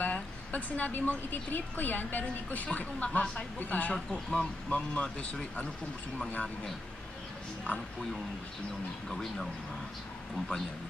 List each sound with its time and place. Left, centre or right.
0.0 s a woman's voice: left
4.1 s speech: centre
4.6 s speech: centre
9.1 s speech: centre